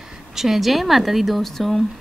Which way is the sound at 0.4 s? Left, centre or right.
Centre.